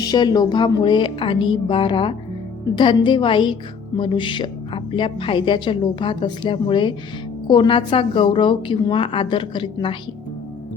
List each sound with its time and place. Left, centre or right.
0.0 s a woman's voice: centre